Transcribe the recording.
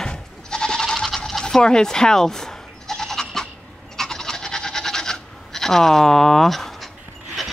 For his health. Aww.